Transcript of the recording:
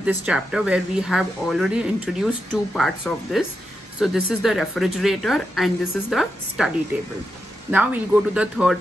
This chapter where we have already introduced two parts of this. So this is the refrigerator and this is the study table. Now we'll go to the third.